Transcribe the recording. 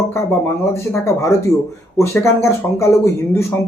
রক্ষা বা বাংলাদেশে থাকা ভারতীয় ও সেখানকার সংখ্যালঘু হিন্দু।